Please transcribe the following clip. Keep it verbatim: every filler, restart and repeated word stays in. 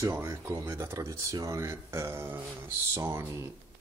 Come da tradizione eh, Sony.